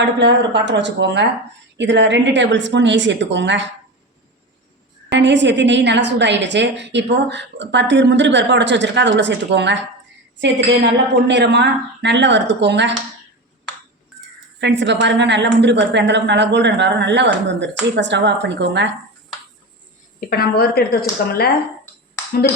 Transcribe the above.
அடுப்பில் ஒரு பாத்திரம் வச்சுக்கோங்க. இதில் 2 டேபிள் ஸ்பூன் நெய் சேர்த்துக்கோங்க. நெய் சேர்த்து நெய் நல்லா சூடாகிடுச்சு. இப்போது 10 முந்திரி பருப்பாக உடச்சி வச்சுருக்கேன், அதை உள்ளே சேர்த்துக்கோங்க. சேர்த்துட்டு நல்லா பொன்னிறமாக நல்லா வறுத்துக்கோங்க. ஃப்ரெண்ட்ஸ், இப்போ பாருங்கள், நல்லா முந்திரி பருப்பு எந்த அளவுக்கு நல்லா கோல்டன் கலரும் நல்லா வறுந்து வந்துருச்சு. இப்போ ஸ்டவ் ஆஃப் பண்ணிக்கோங்க. இப்போ நம்ம வறுத்து எடுத்து வச்சுருக்கோம்ல முந்திரி.